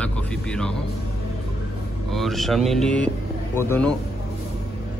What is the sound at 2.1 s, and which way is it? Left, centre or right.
A man's voice, centre.